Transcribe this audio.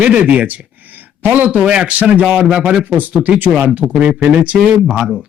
বেঁধে দিয়েছে। ফলত অ্যাকশনে যাওয়ার ব্যাপারে প্রস্তুতি চূড়ান্ত করে ফেলেছে ভারত।